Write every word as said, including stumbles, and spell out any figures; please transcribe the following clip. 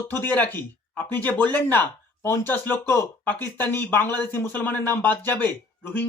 তথ্য দিয়ে রাখি, আপনি যে বললেন না পঞ্চাশ লক্ষ পাকিস্তানি বাংলাদেশি মুসলমানের নাম বাদ যাবে, রোহিঙ্গা।